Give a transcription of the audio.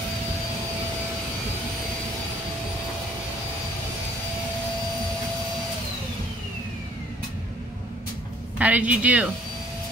How did you do?